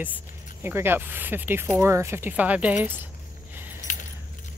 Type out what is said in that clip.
I think we got 54 or 55 days.